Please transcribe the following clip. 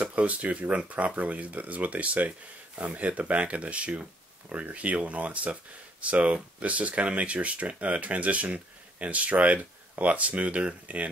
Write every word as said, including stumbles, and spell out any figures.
Supposed to, if you run properly, that is what they say, um, hit the back of the shoe or your heel and all that stuff. So this just kind of makes your uh, transition and stride a lot smoother and